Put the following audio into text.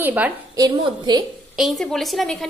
এবার এর মধ্যে এই যে বলেছিলাম এখানে।